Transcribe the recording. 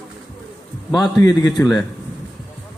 মা, তুই এদিকে চলে আয়।